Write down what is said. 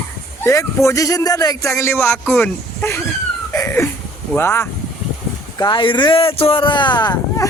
एक पोझिशन द्या ना एक चांगली वाकून. वा, काय रे चोरा.